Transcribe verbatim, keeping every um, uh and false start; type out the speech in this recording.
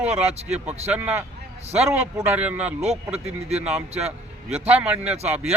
राजकीय पक्षांना, सर्व पुढाऱ्यांना, लोकप्रतिनिधींना आमच्या व्यथा मांडण्याचं अभियान.